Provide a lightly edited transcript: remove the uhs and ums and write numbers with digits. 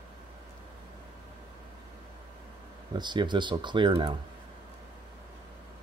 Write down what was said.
Let's see if this will clear now.